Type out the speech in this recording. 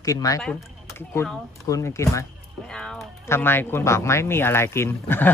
กินไหมคุณกินไหม ไม่เอา ทำไมคุณบอกไม่มีอะไรกิน?